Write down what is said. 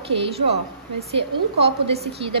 Queijo, ó, vai ser um copo desse aqui da